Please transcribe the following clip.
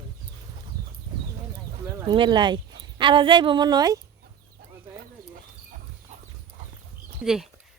মেলাই আর যাইব মনে হয় যে।